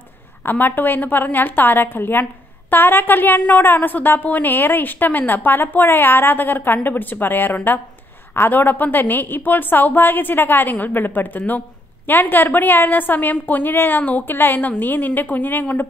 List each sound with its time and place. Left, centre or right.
0.5 s a woman's voice: left